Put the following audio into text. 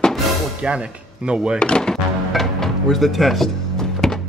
Organic? No way. Where's the test?